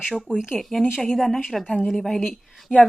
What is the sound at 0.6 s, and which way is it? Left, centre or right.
Speech, centre.